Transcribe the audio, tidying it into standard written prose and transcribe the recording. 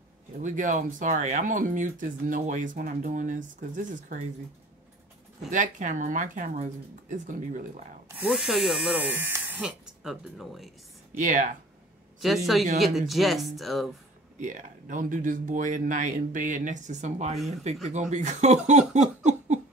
Here we go. I'm sorry. I'm going to mute this noise when I'm doing this because this is crazy. But that camera, my camera is going to be really loud. We'll show you a little hint of the noise. Yeah. Just so you can get the gist of. Yeah. Don't do this boy at night in bed next to somebody and think they're going to be cool.